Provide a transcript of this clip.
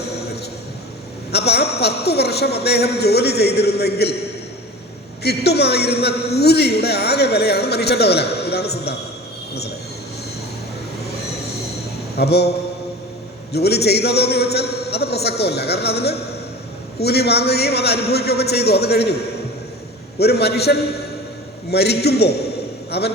മരിച്ചു. അപ്പൊ ആ 10 വർഷം അദ്ദേഹം ജോലി ചെയ്തിരുന്നെങ്കിൽ കിട്ടുമായിരുന്ന കൂലിയുടെ ആകെ വിലയാണ് മനുഷ്യന്റെ വില. ഇതാണ് സിദ്ധാന്തം. മനസ്സിലായോ? അപ്പോ ജോലി ചെയ്തതോ എന്ന് ചോദിച്ചാൽ അത് പ്രസക്തമല്ല. കാരണം അതിന് കൂലി വാങ്ങുകയും അത് അനുഭവിക്കുകയൊക്കെ ചെയ്തു, അത് കഴിഞ്ഞു. ഒരു മനുഷ്യൻ മരിക്കുമ്പോൾ അവൻ